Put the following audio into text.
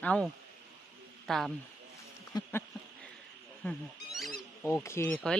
เอา ตาม โอเค ขอให้